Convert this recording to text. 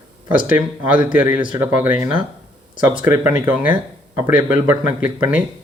First time Aditya real எஸ்டேட்டை பார்க்குறீங்கன்னா subscribe பண்ணிக்கோங்க. அப்படியே பெல் பட்டனை கிளிக் பண்ணி.